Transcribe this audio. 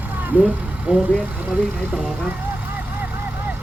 รุ่น open เอามาวิ่งไหนต่อครับ